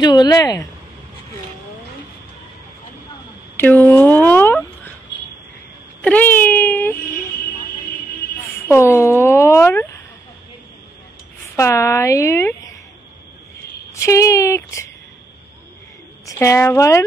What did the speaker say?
झूले 2 3 4 5 6 7।